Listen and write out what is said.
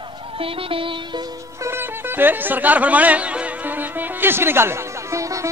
تے سرکار فرمانے، عشق نی گل۔